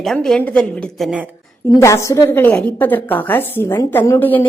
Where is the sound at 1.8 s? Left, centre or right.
Left.